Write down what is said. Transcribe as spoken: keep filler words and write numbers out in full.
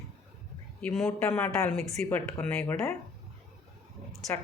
ఈ మూడు టమాటాలు మిక్సీ పట్టుకున్నాయి కూడా. చక్క.